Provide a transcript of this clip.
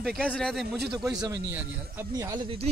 पे कैसे रहते हैं मुझे तो कोई समझ नहीं आ रही यार। अपनी हालत इतनी।